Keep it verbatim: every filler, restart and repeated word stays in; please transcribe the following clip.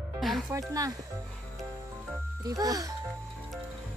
One fourth na. Three fourth.